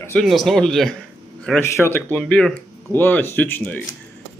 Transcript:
Сьогодні у нас на огляді хрещатик пломбір класичний.